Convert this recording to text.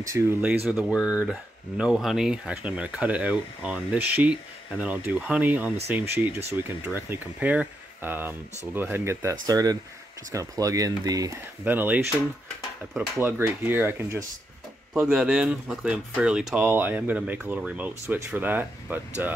To laser the word no honey. Actually, I'm going to cut it out on this sheet, and then I'll do honey on the same sheet just so we can directly compare. So we'll go ahead and get that started. Just going to plug in the ventilation. I put a plug right here. I can just plug that in. Luckily, I'm fairly tall. I am going to make a little remote switch for that, but